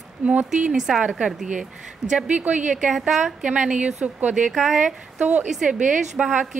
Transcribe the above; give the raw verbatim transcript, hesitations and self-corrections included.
मोती निसार कर दिए। जब भी कोई ये कहता कि मैंने यूसुफ को देखा है तो वो इसे बेश बहा की।